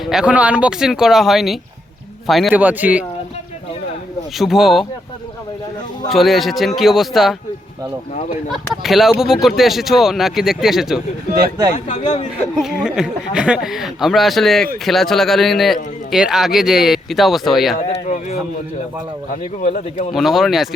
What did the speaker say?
এখনো আনবক্সিং করা হয়নি। ফাইনাল পাচ্ছি শুভ চলে এসেছেন। কি অবস্থা? খেলা উপভোগ করতে এসেছো নাকি দেখতে এসেছো? আমরা আসলে খেলা চলাকালীন এর আগে যে কিতা অবস্থা ভাইয়া, মনে করনি আজকে?